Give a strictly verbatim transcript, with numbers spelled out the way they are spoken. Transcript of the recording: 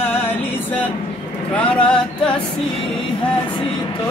Maliza karatasi hazito.